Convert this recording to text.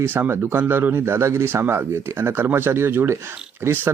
સામે દુકાનદારોની દાદાગીરી સામે આવી હતી અને કર્મચારીઓ જોડે રીતસર.